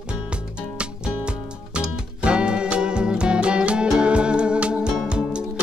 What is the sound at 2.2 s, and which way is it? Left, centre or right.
Music, centre.